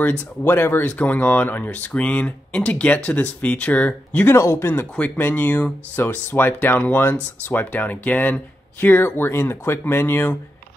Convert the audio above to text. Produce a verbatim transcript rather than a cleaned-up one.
Whatever is going on on your screen. And to get to this feature, you're gonna open the quick menu. So swipe down once, swipe down again. Here we're in the quick menu.